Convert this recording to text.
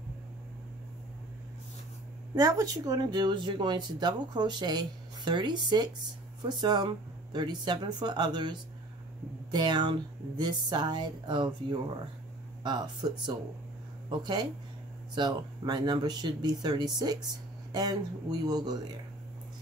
Now what you're going to do is you're going to double crochet 36 for some, 37 for others, down this side of your foot sole. Okay, so my number should be 36, and we will go there.